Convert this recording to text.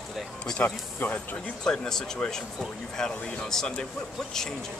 Today. We talked. Go ahead, Jim. You've played in this situation before where you've had a lead on Sunday. What changes?